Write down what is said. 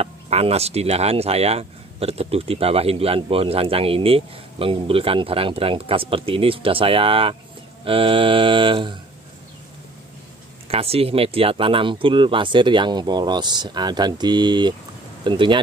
Panas di lahan, saya berteduh di bawah hinduan pohon sancang ini, mengumpulkan barang-barang bekas seperti ini. Sudah saya kasih media tanam full pasir yang polos, dan tentunya.